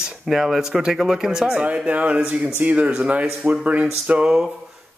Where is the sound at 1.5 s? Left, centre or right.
Right.